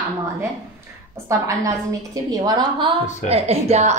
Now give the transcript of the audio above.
أعماله، بس طبعا لازم يكتب لي وراها اهداء.